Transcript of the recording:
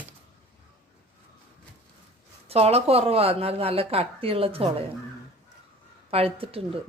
ചുള കുറവാ, എന്നാലും നല്ല കട്ടിയുള്ള ചുളയാണ്. പഴുത്തിട്ടുണ്ട്.